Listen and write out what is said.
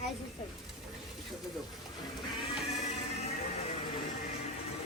সাথে দাও।